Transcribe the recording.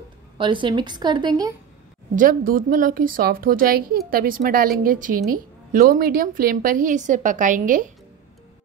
और इसे मिक्स कर देंगे। जब दूध में लौकी सॉफ्ट हो जाएगी तब इसमें डालेंगे चीनी। लो मीडियम फ्लेम पर ही इसे पकाएंगे।